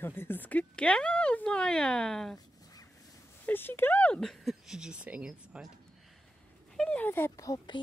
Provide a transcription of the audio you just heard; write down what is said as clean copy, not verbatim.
Honest. Good girl, Maya. Where's she gone? She's just sitting inside. Hello there, Poppy.